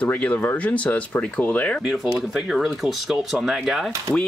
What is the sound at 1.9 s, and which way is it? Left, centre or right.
Speech, centre.